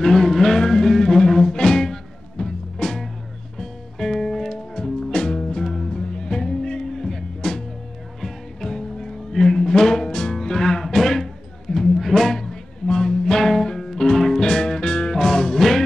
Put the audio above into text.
You know I hurt and talk my mind. I can't.